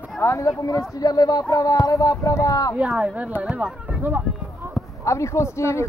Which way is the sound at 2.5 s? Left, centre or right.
Left.